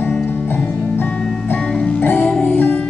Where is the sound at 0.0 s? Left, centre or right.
Left.